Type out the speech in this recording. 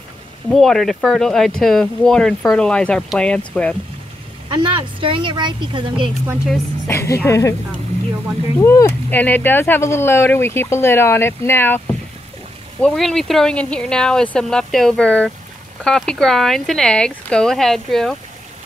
Water to water and fertilize our plants with. I'm not stirring it right because I'm getting splinters, so yeah, you're wondering. Woo. And it does have a little odor. We keep a lid on it. Now, what we're going to be throwing in here now is some leftover coffee grinds and eggs. Go ahead, Drew.